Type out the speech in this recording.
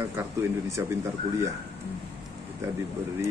Kartu Indonesia Pintar Kuliah. Kita diberi